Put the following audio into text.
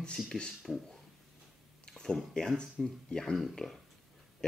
Einziges Buch vom Ernsten Jandl.